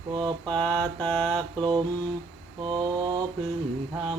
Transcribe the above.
ปอปลาตากลม ผอผึ้งท